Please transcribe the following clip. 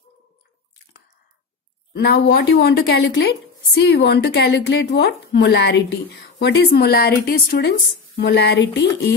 Now what you want to calculate? See, we want to calculate what? Molarity. What is molarity, students? Molarity